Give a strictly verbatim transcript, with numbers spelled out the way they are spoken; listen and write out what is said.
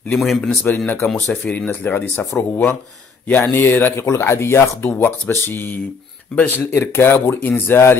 اللي مهم بالنسبة لنا كمسافرين، الناس اللي غادي يسافروا، هو يعني راه كيقول لك عادي ياخذوا وقت باش ي... باش الاركاب والانزال.